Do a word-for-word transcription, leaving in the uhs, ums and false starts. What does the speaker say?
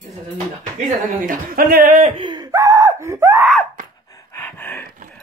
의사 선생이다. 의사 선생이다. 안돼.